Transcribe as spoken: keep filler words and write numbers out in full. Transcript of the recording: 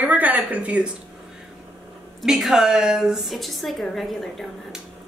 We were kind of confused because it's just like a regular donut.